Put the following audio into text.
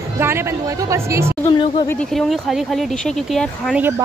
गाने बंद हुए तो बस यही। तुम लोगों को अभी दिख रही होंगी खाली खाली डिशें, क्योंकि यार खाने के बाद।